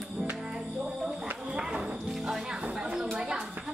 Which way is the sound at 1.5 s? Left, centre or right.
Centre.